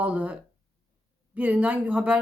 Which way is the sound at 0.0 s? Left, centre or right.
Right.